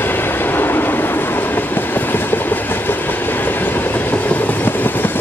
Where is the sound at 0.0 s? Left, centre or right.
Left.